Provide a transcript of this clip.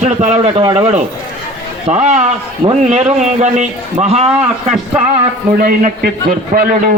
తలవడట వాడెవడు? తా మున్నెరుంగని మహా కష్టాత్ముడైనట్టి దుర్బలుడు.